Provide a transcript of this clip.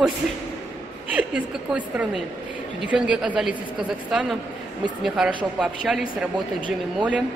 Из какой страны? Девчонки оказались из Казахстана. Мы с ними хорошо пообщались, работают в Джимми Моле.